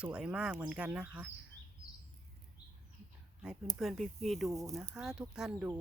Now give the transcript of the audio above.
สวยมากเหมือนกันนะคะ ให้เพื่อนๆพี่ๆดูนะคะ ทุกท่านดู